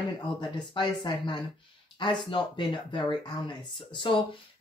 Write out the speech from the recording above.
Out that this fire sign man has not been very honest. So